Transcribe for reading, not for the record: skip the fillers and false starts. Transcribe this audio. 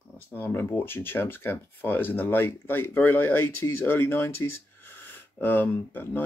I remember watching Champs Camp fighters in the late, very late 80s, early 90s. About